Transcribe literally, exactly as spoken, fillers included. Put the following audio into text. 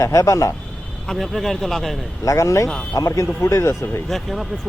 হ্যাঁ বা না? আমি আপনার গাড়িতে লাগাই নাই। লাগান নাই? না। আমার কিন্তু ফুটেজ আছে ভাই। দেখেন আপনি।